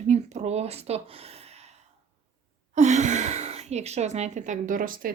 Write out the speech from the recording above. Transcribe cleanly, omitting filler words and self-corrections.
Він просто, якщо, знаєте, так дорости.